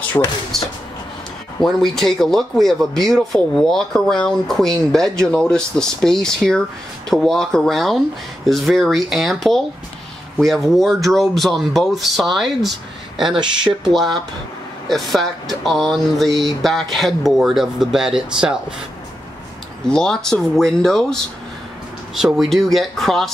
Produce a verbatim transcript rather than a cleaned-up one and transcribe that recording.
Crossroads. When we take a look, we have a beautiful walk-around queen bed. You'll notice the space here to walk around is very ample. We have wardrobes on both sides and a shiplap effect on the back headboard of the bed itself. Lots of windows, so we do get cross